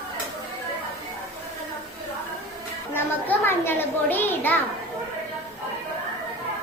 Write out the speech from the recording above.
നമുക്ക് മഞ്ഞൾപ്പൊടി ഇടാം.